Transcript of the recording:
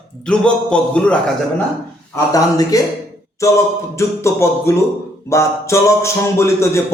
ধ্রুবক পদগুলো রাখা যাবে না, আর ডান দিকে চলক যুক্ত পদগুলো বা চলক সংবলিত যে।